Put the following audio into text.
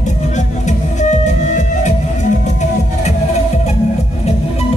(no speech)